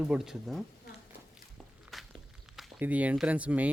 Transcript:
Board చూద్దాం. ఇది entrance, main.